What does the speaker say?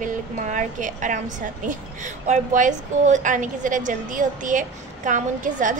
मार के आराम से आती हैं। और बॉयज़ को आने की ज़रा जल्दी होती है, काम उनके ज़्यादा।